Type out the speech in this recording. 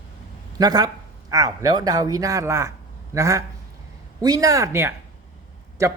นะครับอ้าวแล้วดาววินาศล่ะนะฮะ วินาศเนี่ย จะ